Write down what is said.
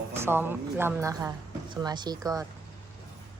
ซ้อมรำนะคะ สมาชิกก็